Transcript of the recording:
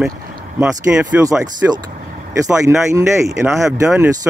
My skin feels like silk. It's like night and day. And I have done this.